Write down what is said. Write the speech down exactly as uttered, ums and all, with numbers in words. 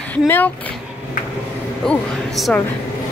Milk. Ooh, some.